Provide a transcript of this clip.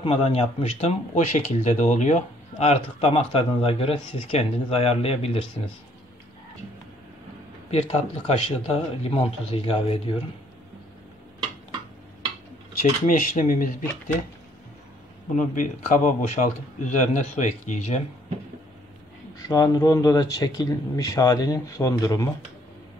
Yapmadan yapmıştım. O şekilde de oluyor. Artık damak tadınıza göre siz kendiniz ayarlayabilirsiniz. Bir tatlı kaşığı da limon tuzu ilave ediyorum. Çekme işlemimiz bitti. Bunu bir kaba boşaltıp üzerine su ekleyeceğim. Şu an rondoda çekilmiş halinin son durumu.